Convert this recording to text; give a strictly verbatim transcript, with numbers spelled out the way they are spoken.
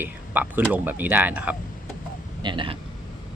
ปรับขึ้นลงแบบนี้ได้นะครับ เนี่ยนะฮะ